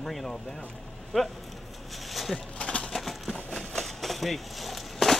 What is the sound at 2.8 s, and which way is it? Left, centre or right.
Pigeon, centre.